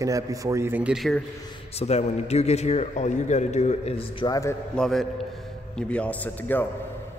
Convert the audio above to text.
At before you even get here, so that when you do get here, all you got to do is drive it, love it, you'll be all set to go.